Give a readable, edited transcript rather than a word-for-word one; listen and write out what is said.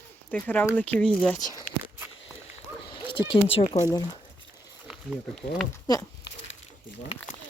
Тих равликів їдять. Тільки іншого кольору. Ні, такого? Ні. Хіба?